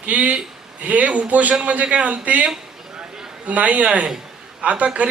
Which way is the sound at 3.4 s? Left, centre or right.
Right.